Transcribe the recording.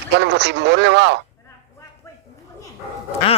มันบ่ถิ่มบนยังว่า อ้า